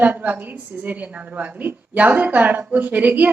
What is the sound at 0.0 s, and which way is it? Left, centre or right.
A woman's voice, right.